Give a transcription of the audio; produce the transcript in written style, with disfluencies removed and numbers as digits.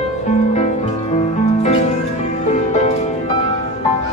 (no speech)